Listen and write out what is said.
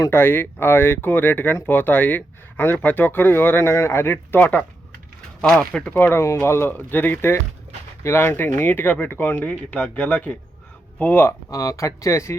ఉంటాయి, ఎక్కువ రేటు కానీ పోతాయి. అందరూ ప్రతి ఒక్కరు ఎవరైనా కానీ అరటి తోట పెట్టుకోవడం వాళ్ళు జరిగితే ఇలాంటి నీట్గా పెట్టుకోండి. ఇట్లా గెలకి పువ్వ కట్ చేసి.